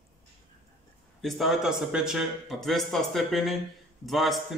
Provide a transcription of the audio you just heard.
И ставете да се пече на 200 степени 20.